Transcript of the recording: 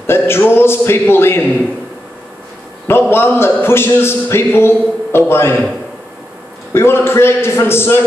That draws people in, not one that pushes people away. We want to create different circles.